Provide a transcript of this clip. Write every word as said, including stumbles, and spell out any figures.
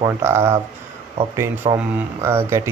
Point I have obtained from uh, getting.